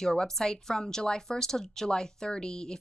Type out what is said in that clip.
Dior website. From July 1st to July 30, if